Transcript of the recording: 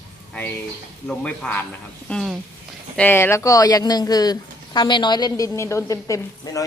ไอ้ลมไม่ผ่านนะครับ แต่แล้วก็อย่างหนึ่งคือ ถ้าแม่น้อยเล่นดินนี่โดนเต็ม ไม่น้อย